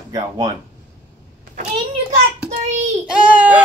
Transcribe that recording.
Got one. And you got three. Oh!